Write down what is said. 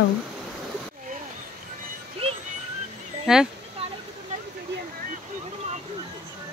ഏ?